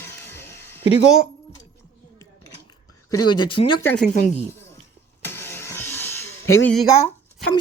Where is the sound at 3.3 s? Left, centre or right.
Centre.